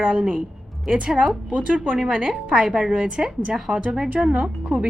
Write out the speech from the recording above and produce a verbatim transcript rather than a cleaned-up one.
নেই। এছাড়াও প্রচুর পরিমাণে ফাইবার রয়েছে, যা হজমের জন্য খুবই।